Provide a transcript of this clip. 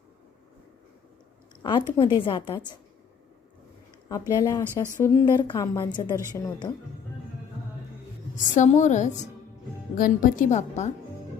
आतमध्ये जाताच आपल्याला अशा सुंदर खांबांचं दर्शन होतं. समोरच गणपती बाप्पा.